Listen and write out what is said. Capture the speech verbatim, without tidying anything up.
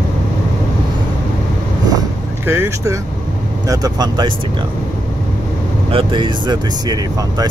Конечно, это фантастика. Это из этой серии фантастики.